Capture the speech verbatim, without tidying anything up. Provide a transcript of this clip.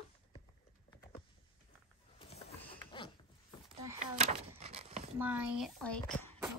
I have my like